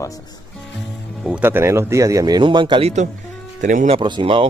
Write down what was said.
Me gusta tenerlos día a día. Miren, en un bancalito tenemos un aproximado